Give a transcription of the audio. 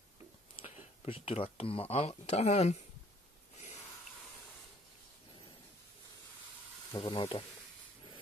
Pystyy laittamaan tähän. Noita.